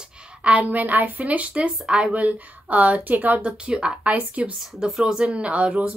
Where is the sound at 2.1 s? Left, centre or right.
Right.